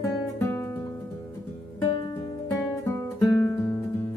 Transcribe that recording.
(no speech)